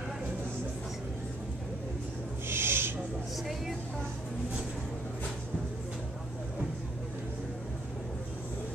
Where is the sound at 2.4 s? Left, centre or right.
Right.